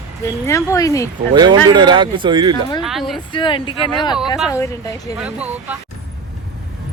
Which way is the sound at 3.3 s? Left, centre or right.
Centre.